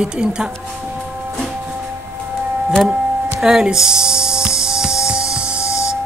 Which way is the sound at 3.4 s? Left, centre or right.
Centre.